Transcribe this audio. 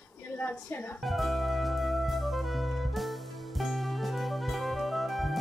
লাগছে না।